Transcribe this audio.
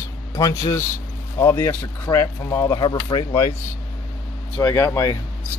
Punches, all the extra crap from all the Harbor Freight lights. So I got my